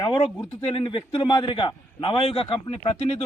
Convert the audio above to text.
ఎవరో గుర్తు తెలియని వ్యక్తుల మాదిరిగా నవయుగ కంపెనీ ప్రతినిధులు.